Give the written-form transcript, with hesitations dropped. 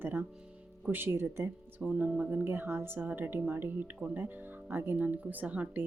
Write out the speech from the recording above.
ಥರ ಖುಷಿ ಇರುತ್ತೆ. ಸೊ ನನ್ನ ಮಗನಿಗೆ ಹಾಲು ಸಹ ರೆಡಿ ಮಾಡಿ ಇಟ್ಕೊಂಡೆ. ಹಾಗೆ ನನಗೂ ಸಹ ಟೀ.